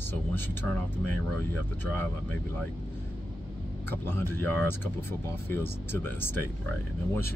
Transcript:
So once you turn off the main road, you have to drive up maybe like a couple of hundred yards, a couple of football fields to the estate, right? And then once you